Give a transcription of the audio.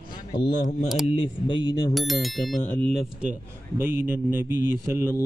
اللهم ألف بينهما كما ألفت بين النبي صلى.